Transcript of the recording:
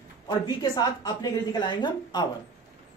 और वी के साथ अपने अंग्रेजी का लाएंगे हम आवर।